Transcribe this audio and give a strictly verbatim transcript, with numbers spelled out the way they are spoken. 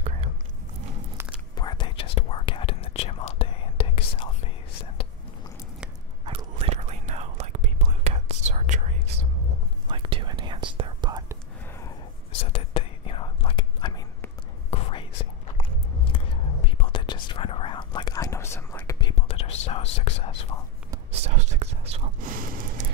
Where they just work out in the gym all day and take selfies, and I literally know like people who got surgeries like to enhance their butt so that they, you know, like, I mean, crazy. People that just run around. Like, I know some like people that are so successful, so successful.